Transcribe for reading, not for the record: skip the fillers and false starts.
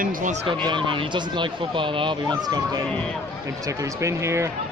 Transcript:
Wants to go to Dalymount. He doesn't like football at all, but he wants to go to Dalymount in particular. He's been here.